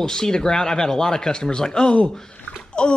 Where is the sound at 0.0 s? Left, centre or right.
Left.